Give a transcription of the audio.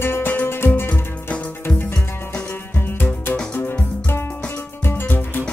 (no speech)